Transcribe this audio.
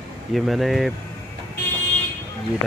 ये मैंने ये।